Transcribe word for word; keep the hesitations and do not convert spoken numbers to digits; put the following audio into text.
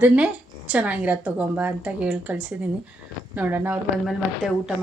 ಅದನ್ನೇ ಚೆನ್ನಾಗಿರೋದು ತೊಗೊಂಬ ಅಂತ ಹೇಳಿ ಕಳಿಸಿದ್ದೀನಿ. ನೋಡೋಣ, ಅವ್ರು ಬಂದಮೇಲೆ ಮತ್ತೆ ಊಟ.